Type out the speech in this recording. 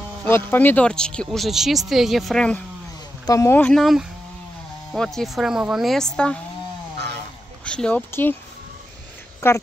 Вот помидорчики уже чистые. Ефрем помог нам. Вот Ефремово место. Шлепки.